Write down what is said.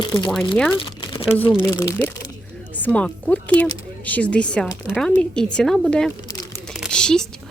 Готування, розумний вибір, смак курки 60 грамів і ціна буде 6.